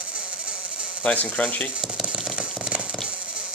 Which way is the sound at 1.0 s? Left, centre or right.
Left.